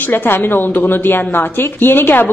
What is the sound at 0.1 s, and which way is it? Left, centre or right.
A woman's voice, left.